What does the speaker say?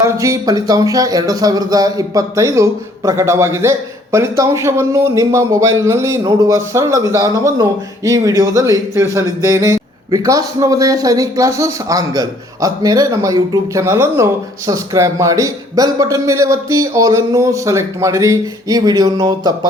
ಅರ್ಜಿ ಫಲಿತಾಂಶ 2025 ಪ್ರಕಟವಾಗಿದೆ. ಫಲಿತಾಂಶವನ್ನು ನಿಮ್ಮ ಮೊಬೈಲ್ನಲ್ಲಿ ನೋಡುವ ಸರಳ ವಿಧಾನವನ್ನು ಈ ವಿಡಿಯೋದಲ್ಲಿ ತಿಳಿಸಲಿದ್ದೇನೆ. ವಿಕಾಸ್ ನವೋದಯ ಸೈನಿಕ್ ಕ್ಲಾಸಸ್ ಹಾನಗಲ್. ಆದ್ಮೇಲೆ ನಮ್ಮ ಯೂಟ್ಯೂಬ್ ಚಾನಲನ್ನು ಸಬ್ಸ್ಕ್ರೈಬ್ ಮಾಡಿ, ಬೆಲ್ ಬಟನ್ ಮೇಲೆ ಒತ್ತಿ, ಆಲನ್ನು ಸೆಲೆಕ್ಟ್ ಮಾಡಿರಿ. ಈ ವಿಡಿಯೋವನ್ನು ತಪ್ಪ.